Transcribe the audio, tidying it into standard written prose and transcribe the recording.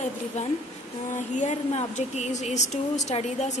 Everyone, here my objective is to study the